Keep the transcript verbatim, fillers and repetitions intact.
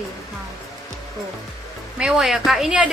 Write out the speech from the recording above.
Nah, tuh. Mewah ya Kak. Ini ada.